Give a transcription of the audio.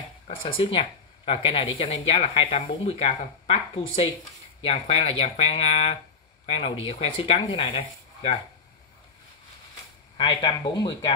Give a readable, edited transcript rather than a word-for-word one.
Có sơ xước nha. Rồi cây này để cho anh em giá là 240k thôi. Pat Fuji, dàn khoan là dàn khoan khoan nội địa, khoan sứ trắng thế này đây. Rồi 240k.